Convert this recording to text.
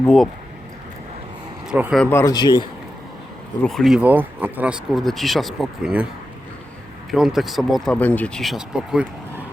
Było trochę bardziej ruchliwo, a teraz kurde cisza, spokój, nie? Piątek, sobota będzie cisza, spokój.